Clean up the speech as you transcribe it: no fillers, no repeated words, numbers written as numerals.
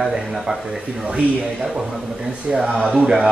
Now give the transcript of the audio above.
En la parte de filología y tal, pues una competencia dura.